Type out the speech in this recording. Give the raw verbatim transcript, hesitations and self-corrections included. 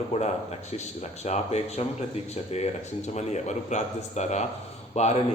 కూడా రక్షి రక్షాపేక్షం ప్రతీక్షతే, రక్షించమని ఎవరు ప్రార్థిస్తారా వారిని.